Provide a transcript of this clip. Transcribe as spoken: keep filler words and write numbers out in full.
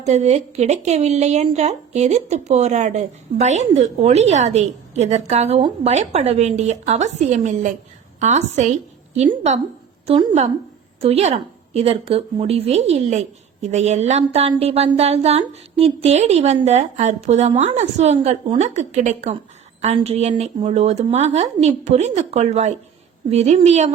கிடைக்கவில்லை என்றால் எதிர்த்து போராடு. பயந்து ஒளியாதே. எதற்காகவும் பயப்பட வேண்டிய அவசியமில்லை. ஆசை, இன்பம், துன்பம், துயரம் இதற்கு முடிவே இல்லை. இதையெல்லாம் தாண்டி வந்தால்தான் நீ தேடி வந்த அற்புதமான சுகங்கள் உனக்கு கிடைக்கும். அன்று என்னை முழுவதுமாக நீ புரிந்து கொள்வாய். விரும்பிய.